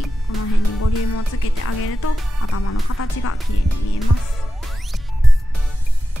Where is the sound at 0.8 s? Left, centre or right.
Left.